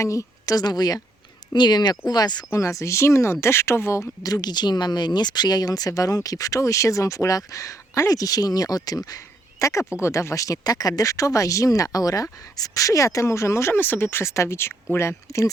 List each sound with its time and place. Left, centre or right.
0.0 s speech: left
1.5 s speech: left
2.5 s speech: left
9.0 s a sound: left
10.0 s speech: left